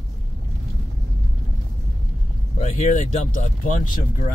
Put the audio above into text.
Right here they dumped a bunch of